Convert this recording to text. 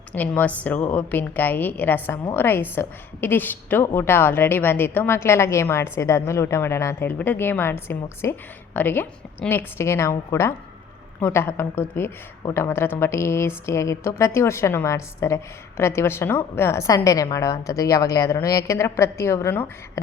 ಇನ್ನು ಮೊಸರು, ಉಪ್ಪಿನಕಾಯಿ, ರಸಮು, ರೈಸು, ಇದಿಷ್ಟು ಊಟ ಆಲ್ರೆಡಿ ಬಂದಿತ್ತು. ಮಕ್ಕಳೆಲ್ಲ ಗೇಮ್ ಆಡಿಸಿದ್ದಾದ್ಮೇಲೆ ಊಟ ಮಾಡೋಣ ಅಂತ ಹೇಳ್ಬಿಟ್ಟು ಗೇಮ್ ಆಡಿಸಿ ಮುಗಿಸಿ ಅವರಿಗೆ ನೆಕ್ಸ್ಟಿಗೆ ನಾವು ಕೂಡ ಊಟ ಹಾಕೊಂಡು ಕೂತ್ವಿ. ಊಟ ಮಾತ್ರ ತುಂಬ ಟೇಸ್ಟಿಯಾಗಿತ್ತು. ಪ್ರತಿ ವರ್ಷವೂ ಮಾಡಿಸ್ತಾರೆ, ಪ್ರತಿ ವರ್ಷವೂ ಸಂಡೇನೇ ಮಾಡೋ ಅಂಥದ್ದು ಯಾವಾಗಲೇ ಆದ್ರೂ. ಯಾಕೆಂದರೆ ಪ್ರತಿಯೊಬ್ಬರೂ.